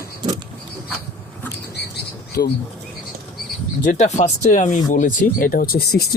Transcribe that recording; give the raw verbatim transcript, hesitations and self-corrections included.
তো যেটা ফার্স্টে আমি বলেছি, এটা হচ্ছে সিক্সটি।